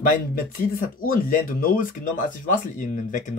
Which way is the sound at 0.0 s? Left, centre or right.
Left.